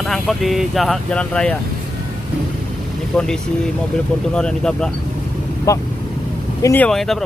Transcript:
Angkot di jalan raya. Ini kondisi mobil Fortuner yang ditabrak. Bang, ini ya bang yang ditabrak.